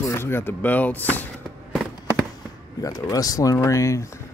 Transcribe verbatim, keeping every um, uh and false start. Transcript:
We got the belts. We got the wrestling ring.